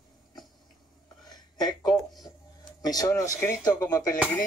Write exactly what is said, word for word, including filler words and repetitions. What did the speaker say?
Ecco, mi sono iscritto come pellegrino.